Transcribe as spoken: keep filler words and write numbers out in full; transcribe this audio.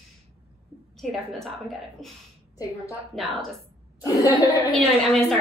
Take that from the top and cut it. Take it from top? No, I'll just, you know, I'm gonna start.